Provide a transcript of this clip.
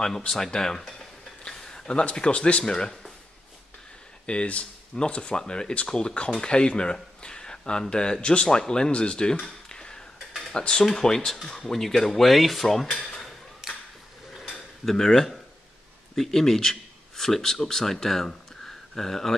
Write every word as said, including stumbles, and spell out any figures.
I'm upside down. And that's because this mirror is not a flat mirror, it's called a concave mirror. And uh, just like lenses do, at some point when you get away from the mirror, the image flips upside down. Uh, I'll